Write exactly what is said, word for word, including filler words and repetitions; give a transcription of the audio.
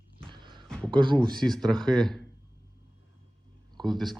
Покажу всі страхи, коли ти.